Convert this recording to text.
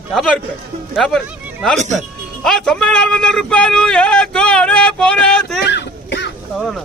50 రూపాయలు, 50, 4 రూపాయలు, 9400 రూపాయలు. ఏ 2 3 3.